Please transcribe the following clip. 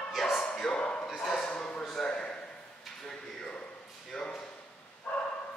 Yes, heel. He just has to look for a second. Good heel. Heel.